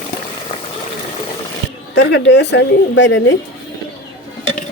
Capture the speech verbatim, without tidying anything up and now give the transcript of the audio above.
তরকারিটা এসে আমি বাইরে নিই।